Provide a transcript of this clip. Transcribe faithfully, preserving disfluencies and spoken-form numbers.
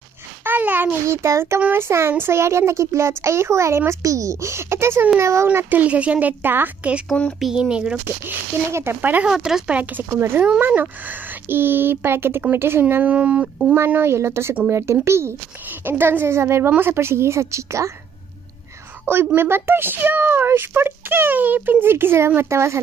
Hola, amiguitos, ¿cómo están? Soy Ariana Kidplots. Hoy jugaremos Piggy. Esta es un nuevo, una actualización de Tag, que es con un Piggy negro que tiene que atrapar a otros para que se convierta en humano. Y para que te conviertas en un humano y el otro se convierte en Piggy. Entonces, a ver, vamos a perseguir a esa chica. Uy, me mató George. ¿Por qué? Pensé que se la mataba a